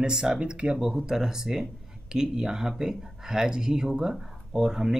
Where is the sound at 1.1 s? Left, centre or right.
Centre.